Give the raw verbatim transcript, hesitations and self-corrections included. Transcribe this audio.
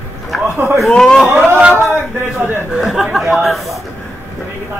Oh! Diretso ka dyan. Makikita.